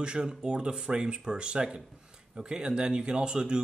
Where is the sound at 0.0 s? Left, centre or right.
Right.